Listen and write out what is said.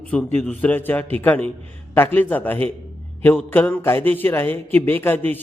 उपसून ती दुसऱ्याच्या ठिकाणी टाकली जात आहे. हे उत्खनन कायदेशीर आहे की बेकायदेशीर?